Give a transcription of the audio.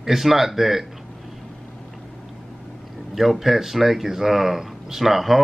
It's not that your pet snake is it's not